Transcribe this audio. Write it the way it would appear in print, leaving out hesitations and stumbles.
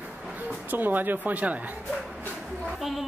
重的话就放下来。